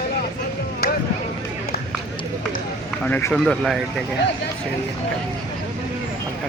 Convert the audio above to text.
অনেক সুন্দর লাগে দেখেন সেই একটা।